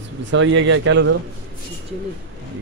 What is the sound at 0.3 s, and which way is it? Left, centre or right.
Speech, right.